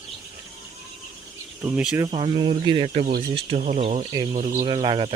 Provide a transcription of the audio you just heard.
তো মিশরীয় ফাওমি মুরগির একটা বৈশিষ্ট্য হলো এই মুরগিগুলো লাগাতার।